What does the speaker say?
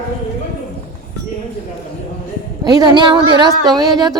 એ તો ન્યા સુધી રસ્તો વયો જતો.